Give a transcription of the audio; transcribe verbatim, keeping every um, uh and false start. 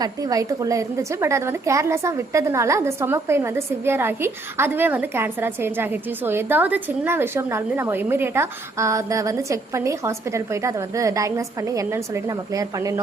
கட்டி வயிற்றுக்குள்ளே இருந்துச்சு. பட் அது வந்து கேர்லெஸ்ஸாக விட்டதுனால அந்த ஸ்டொமக் பெயின் வந்து சிவியர் ஆகி அதுவே வந்து கேன்சராக சேஞ்ச் ஆகிடுச்சு. ஸோ ஏதாவது சின்ன விஷயம்னாலுமே நம்ம இமீடியட்டாக அதை வந்து செக் பண்ணி ஹாஸ்பிட்டல் போயிட்டு அதை வந்து டயக்னோஸ் பண்ணி என்னன்னு சொல்லிட்டு நம்ம கிளியர் பண்ணிடணும்.